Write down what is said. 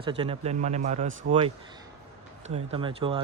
છે. જેને પ્લેનમાં ને એમાં રસ હોય તો એ તમે જો.